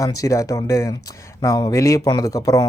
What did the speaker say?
ஹன்சிராட்ட வந்து நான் வெளியே போனதுக்கப்புறம்.